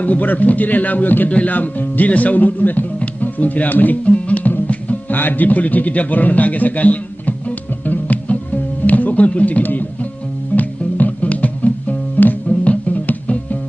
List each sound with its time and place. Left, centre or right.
0.0 s speech: left
7.8 s music: left
8.8 s speech: left
10.5 s music: left